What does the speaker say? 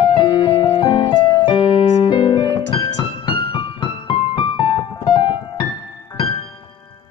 Little by little birds for those who are dear to me.